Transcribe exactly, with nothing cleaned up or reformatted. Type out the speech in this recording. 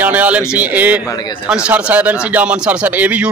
आने वाले सी ए अंसार साहब सी जाम अंसार साहब ए भी।